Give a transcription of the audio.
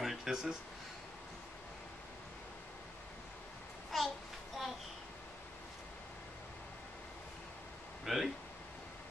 Kisses? Ready?